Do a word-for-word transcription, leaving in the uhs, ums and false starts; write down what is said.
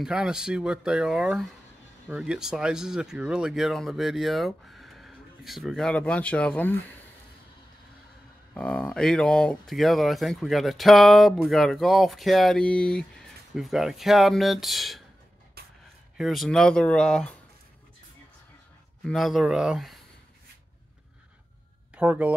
Can kind of see what they are, or get sizes if you really get on the video. Like I said, we got a bunch of them. Uh, eight all together, I think. We got a tub, we got a golf caddy, we've got a cabinet. Here's another, uh, another uh, pergola.